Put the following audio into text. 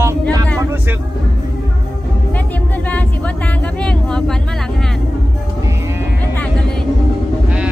จากความรู้สึก แม่ติ๋มขึ้นว่าสิบ่ต่างกับเพลงหอบฝันมาหลังหัน ไม่ต่างกันเลย